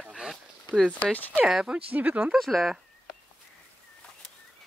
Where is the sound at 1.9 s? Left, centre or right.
Right.